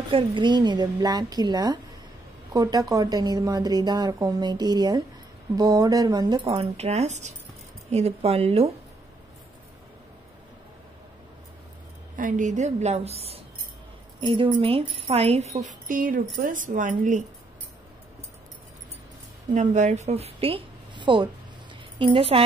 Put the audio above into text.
Green, இது black இல்லை, quota cotton இது மாதிரி தான் இருக்கும் மெட்டீரியல். பார்டர் வந்து கான்ட்ராஸ்ட். இது பல்லு அண்ட் இது பிளவுஸ். இதுவுமே 550 rupees only. Number 54. இந்த.